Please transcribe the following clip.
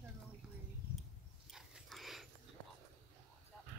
Generally breathe.